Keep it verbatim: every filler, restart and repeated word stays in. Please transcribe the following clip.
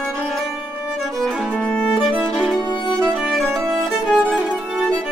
(no speech)